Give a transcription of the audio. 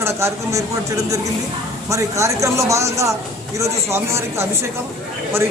ఇక్కడ కార్యక్రమం ఏర్పాటు చేయడం జరిగింది. మరి కార్యక్రమంలో భాగంగా ఈరోజు స్వామివారికి అభిషేకం, మరి.